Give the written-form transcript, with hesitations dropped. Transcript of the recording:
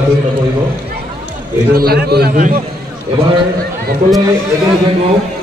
নকৰিব, এইটো অনুৰোধ কৰিছোঁ। এবাৰ সকলোৱে একেলগে কওঁ।